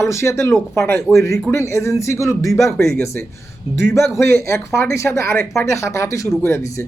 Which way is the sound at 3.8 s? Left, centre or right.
Left.